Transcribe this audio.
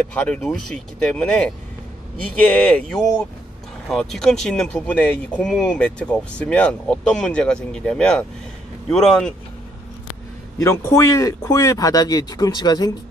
발을 놓을 수 있기 때문에 이게 요 뒤꿈치 있는 부분에 이 고무 매트가 없으면 어떤 문제가 생기냐면 이런 코일 바닥에 뒤꿈치가